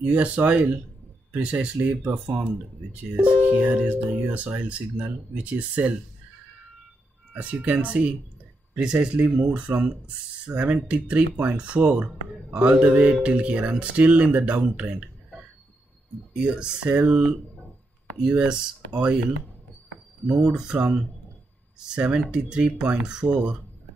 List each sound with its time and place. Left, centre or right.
0.0 s speech: right
7.3 s speech: right
16.3 s speech: centre
18.3 s speech: right
20.2 s speech: centre
20.7 s speech: right